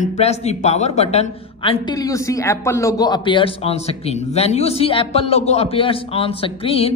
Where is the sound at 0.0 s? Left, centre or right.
Left.